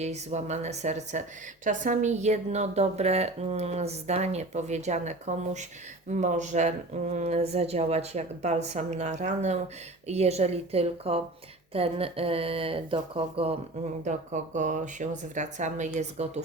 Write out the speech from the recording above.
Złamane serce. Czasami jedno dobre zdanie powiedziane komuś może zadziałać jak balsam na ranę, jeżeli tylko ten, do kogo się zwracamy, jest gotów.